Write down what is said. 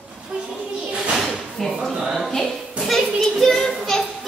50, okay. 52,